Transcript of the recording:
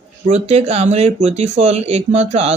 প্রত্যেক আমলের প্রতিফল একমাত্র।